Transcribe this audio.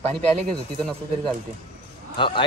पाणी प्यायला घेतो, तिथं नसलं तरी चालते. हा.